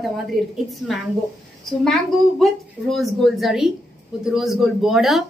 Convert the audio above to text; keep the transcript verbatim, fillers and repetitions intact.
மாதிரி இருக்கு. It's mango. So mango with rose gold zari with rose gold border.